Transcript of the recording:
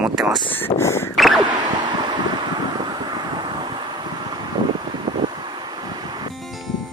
思ってます。